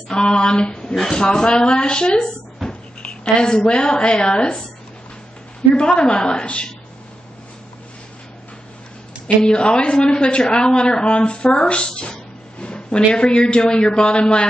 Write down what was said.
On your top eyelashes as well as your bottom eyelash. And you always want to put your eyeliner on first whenever you're doing your bottom lash.